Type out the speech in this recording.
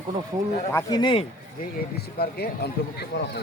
কোনো ফুল বাকি নেই যে এই ডিসি পার্কে অন্তর্ভুক্ত করা হয়।